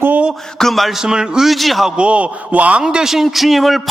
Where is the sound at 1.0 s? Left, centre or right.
Centre.